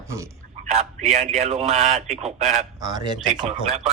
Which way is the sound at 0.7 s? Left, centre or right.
Right.